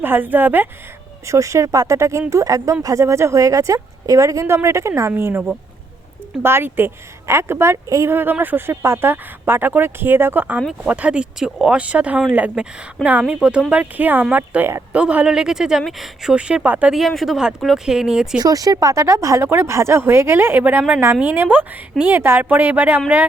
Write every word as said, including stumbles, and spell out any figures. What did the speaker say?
ভাজতে হবে। সর্ষের পাতাটা কিন্তু একদম ভাজা ভাজা হয়ে গেছে। এবারে কিন্তু আমরা এটাকে নামিয়ে নেবো। বাড়িতে একবার এইভাবে তোমরা সর্ষের পাতা বাটা করে খেয়ে দেখো, আমি কথা দিচ্ছি অসাধারণ লাগবে। মানে আমি প্রথমবার খেয়ে আমার তো এত ভালো লেগেছে যে আমি সর্ষের পাতা দিয়ে আমি শুধু ভাতগুলো খেয়ে নিয়েছি। সর্ষের পাতাটা ভালো করে ভাজা হয়ে গেলে এবারে আমরা নামিয়ে নেব। নিয়ে তারপরে এবারে আমরা।